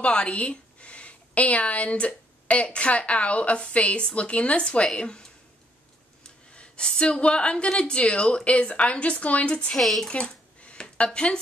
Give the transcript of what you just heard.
Body, and it cut out a face looking this way. So what I'm going to do is I'm just going to take a pencil.